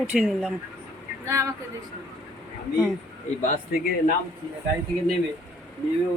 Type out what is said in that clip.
উঠে নিলাম। না, আমাকে দিস না। আমি এই বাস থেকে নামছি, গাড়ি থেকে নেমে নেমে।